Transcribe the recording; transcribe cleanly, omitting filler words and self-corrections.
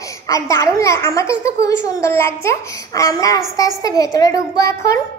আর দারুণ, আমার কাছে তো খুবই সুন্দর লাগছে। আর আমরা আস্তে আস্তে ভেতরে ঢুকবো এখন।